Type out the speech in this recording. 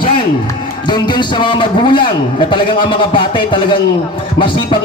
Diyan, doon din sa mga magulang na talagang ang mga bata ay talagang masipag.